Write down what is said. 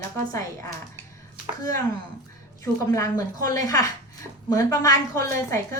แล้วก็ใส่ เครื่อง ชูกำลังเหมือนคนเลยค่ะ เหมือนประมาณคนเลยใส่เครื่อง